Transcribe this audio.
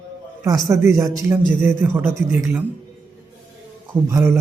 রাস্তা দিয়ে যাচ্ছিলাম, যেতে যেতে হঠাৎই দেখলাম, খুব ভালো।